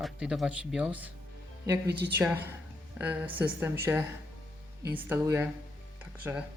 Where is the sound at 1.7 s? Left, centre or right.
Right.